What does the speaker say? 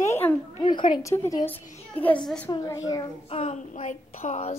Today I'm recording two videos because this one right here, like paused.